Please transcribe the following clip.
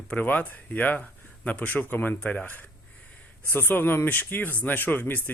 Приват я напишу в коментарях. Стосовно мішків, знайшов в місті.